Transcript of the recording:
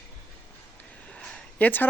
এছাড়া।